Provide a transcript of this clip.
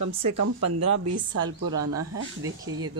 कम से कम 15-20 साल पुराना है। देखिए ये।